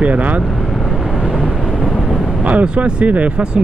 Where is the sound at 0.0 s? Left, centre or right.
Right.